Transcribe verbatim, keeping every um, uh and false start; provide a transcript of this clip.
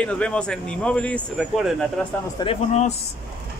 Nos vemos en Inmobilis. Recuerden, atrás están los teléfonos.